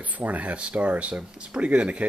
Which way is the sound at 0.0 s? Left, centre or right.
Right.